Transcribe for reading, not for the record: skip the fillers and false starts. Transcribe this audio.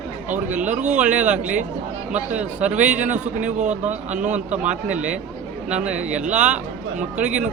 ಅವ್ರಿಗೆಲ್ಲರಿಗೂ ಒಳ್ಳೆಯದಾಗಲಿ ಮತ್ತು ಸರ್ವೇ ಜನ ಸುಖಿನೋ ಭವಂತು ಅನ್ನುವಂಥ ಮಾತಿನಲ್ಲಿ ನಾನು ಎಲ್ಲ ಮಕ್ಕಳಿಗೂ.